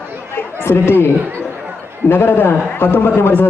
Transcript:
ಶಿರಹಟ್ಟಿ ನಗರದ 19ನೇ ವರ್ಷದ.